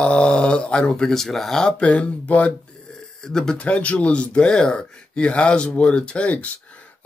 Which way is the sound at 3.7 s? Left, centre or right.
Left.